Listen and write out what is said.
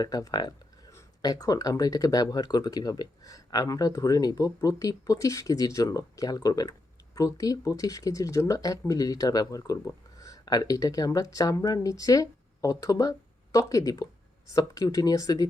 একটা ভায়াল। এখন আমরা এটাকে ব্যবহার করব কিভাবে? আমরা ধরে নিব প্রতি 25 কেজির জন্য, খেয়াল করবেন, প্রতি 25 কেজির জন্য 1 মিলিলিটার ব্যবহার করব। আর এটাকে আমরা চামড়ার নিচে অথবা ত্বকে দিব, সাবকিউটেনিয়াসে।